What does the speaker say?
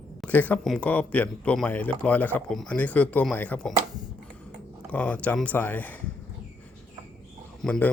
โอเคครับผมก็เปลี่ยนตัวใหม่เรียบร้อยแล้วครับผม อันนี้คือตัวใหม่ครับผม ก็จำสาย เหมือนเดิม